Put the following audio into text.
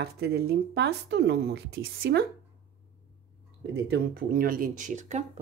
Parte dell'impasto, non moltissima, vedete un pugno all'incirca.